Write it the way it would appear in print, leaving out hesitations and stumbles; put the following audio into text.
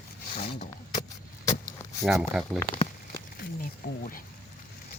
สองดอก งามคักเลย เป็นแม่ปูเลย